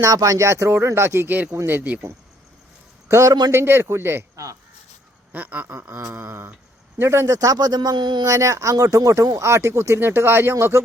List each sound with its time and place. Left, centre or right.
0.0 s speech: right
3.1 s speech: right
3.5 s speech: right
5.3 s speech: right
7.3 s speech: right
8.3 s speech: right
9.5 s speech: right